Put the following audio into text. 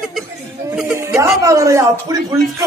ஏன் மகரையா அப்படி புளிச்சு?